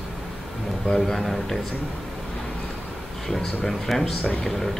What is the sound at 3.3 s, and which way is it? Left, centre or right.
Speech, centre.